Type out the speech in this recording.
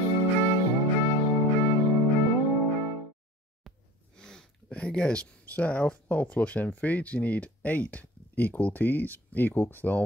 Hey guys, so all flush end feeds, you need 8 equal T's, equal because they're all